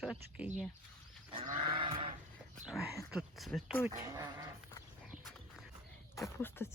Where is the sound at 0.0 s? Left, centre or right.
Centre.